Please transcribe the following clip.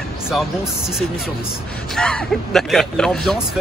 C'est un bon 6,5 sur 10. D'accord. L'ambiance fait.